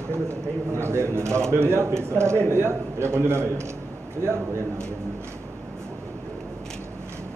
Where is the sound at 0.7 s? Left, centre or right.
Right.